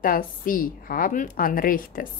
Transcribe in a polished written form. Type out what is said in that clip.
Das Sie haben ein rechtes.